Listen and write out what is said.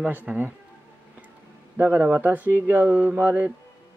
ましたね。だから私が生まれ